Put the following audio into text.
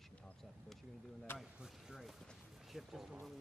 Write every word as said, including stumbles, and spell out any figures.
Tops up. What you're gonna do in that? Right, push straight. Shift just a little.